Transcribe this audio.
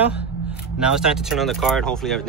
Now it's time to turn on the car and hopefully everything.